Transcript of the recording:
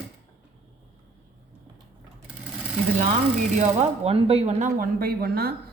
இது லாங் வீடியோவாக one by ஒன்னாக ஒன் பை ஒன்னாக.